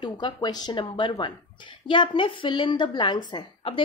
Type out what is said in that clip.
2 का question number 1। ये अपने fill in the blanks हैं। अब।